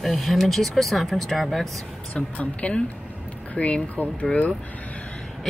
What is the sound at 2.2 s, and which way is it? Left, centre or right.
Speech, left.